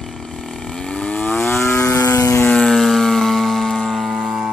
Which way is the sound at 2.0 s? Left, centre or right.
Left.